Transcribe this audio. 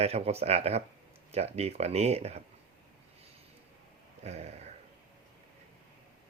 ทำความสะอาดนะครับ จะดีกว่านี้นะครับ